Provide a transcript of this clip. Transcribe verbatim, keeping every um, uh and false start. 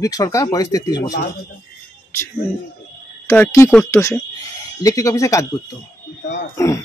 অভিক সরকার, বয়স তেত্রিশ বছর। তা কি করতো সে? ইলেকট্রিক অফিসে কাজ করতো।